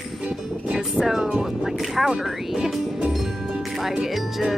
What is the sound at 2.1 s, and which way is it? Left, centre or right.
Speech, right.